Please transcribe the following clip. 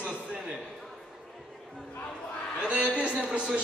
Со сцены. Эта песня.